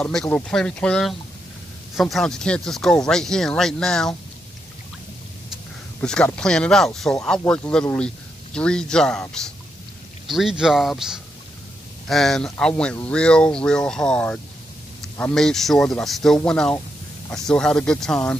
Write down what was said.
To make a little planning plan. Sometimes you can't just go right here and right now, but you got to plan it out. So I worked literally three jobs. Three jobs, and I went real, real hard. I made sure that I still went out. I still had a good time.